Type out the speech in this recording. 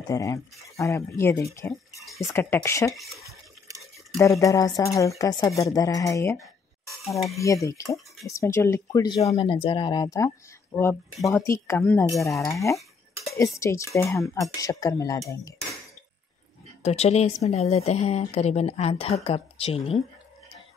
रहें। और अब ये देखिए इसका टेक्सचर दरदरा सा, हल्का सा दरदरा है ये। और अब ये देखिए इसमें जो लिक्विड जो हमें नज़र आ रहा था वो अब बहुत ही कम नज़र आ रहा है। इस स्टेज पे हम अब शक्कर मिला देंगे। तो चलिए इसमें डाल देते हैं करीबन आधा कप चीनी।